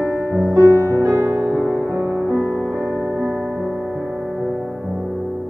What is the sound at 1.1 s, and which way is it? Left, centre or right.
Music, right.